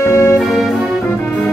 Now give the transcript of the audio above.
(no speech)